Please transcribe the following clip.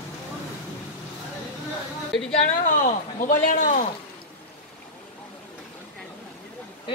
ଏଠିକି ଆଣ, ମୋବାଇଲ ଆଣ।